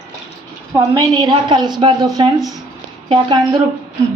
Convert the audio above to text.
ಒಮ್ಮೆ ನೀರು ಹಾಕಿ ಕಲಿಸ್ಬಾರ್ದು ಫ್ರೆಂಡ್ಸ್, ಯಾಕಂದ್ರೆ.